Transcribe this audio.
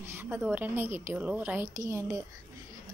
അത് ഒരെണ്ണേ കിട്ടിയുള്ളൂ, writing and.